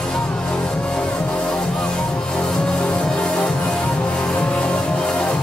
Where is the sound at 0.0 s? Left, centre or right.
Centre.